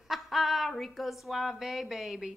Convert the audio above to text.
Rico Suave, baby.